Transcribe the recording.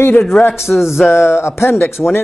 Treated Rex's appendix when it